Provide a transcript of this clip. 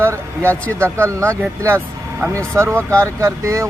तर याची दखल न घेतल्यास आम्ही सर्व कार्यकर्ते.